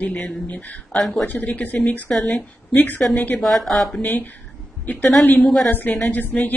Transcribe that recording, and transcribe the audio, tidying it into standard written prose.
ले लेनी है। और इनको अच्छे तरीके से मिक्स कर लें। मिक्स करने के बाद आपने इतना लीमू का रस लेना है जिसमें ये।